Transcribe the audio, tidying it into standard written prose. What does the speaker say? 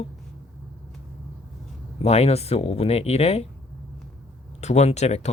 마이너스 5분의 1의 두 번째 벡터.